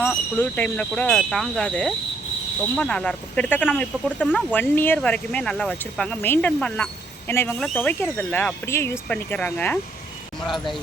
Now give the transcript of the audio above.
குளிர் டைமில் கூட தாங்காது, ரொம்ப நல்லாயிருக்கும். கிட்டத்தட்ட நம்ம இப்போ கொடுத்தோம்னா 1 இயர் வரைக்குமே நல்லா வச்சுருப்பாங்க மெயின்டைன் பண்ணால். ஏன்னா இவங்களாம் துவைக்கிறது இல்லை, அப்படியே யூஸ் பண்ணிக்கிறாங்க.